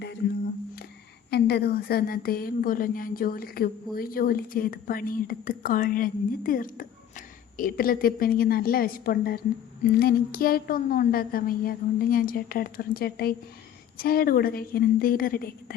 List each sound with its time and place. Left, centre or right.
1.3 s a woman's voice: left